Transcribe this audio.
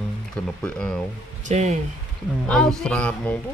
កណ្ពាក់អាវ ចា ឲ្យស្រាតហ្មង។